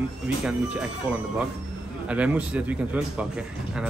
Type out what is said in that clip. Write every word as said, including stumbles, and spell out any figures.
Weekend moet je echt vol aan de bak. En wij moesten dit weekend punten pakken. En